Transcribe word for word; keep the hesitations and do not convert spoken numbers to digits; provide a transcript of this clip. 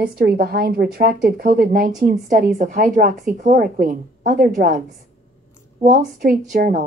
Mystery behind retracted COVID nineteen studies of hydroxychloroquine, other drugs. Wall Street Journal.